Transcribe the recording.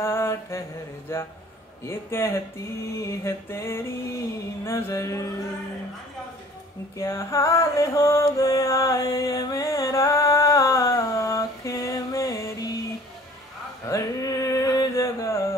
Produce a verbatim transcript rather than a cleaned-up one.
ठहर जा, ये कहती है तेरी नजर। क्या हाल हो गया है ये मेरा, आंखें मेरी हर जगह।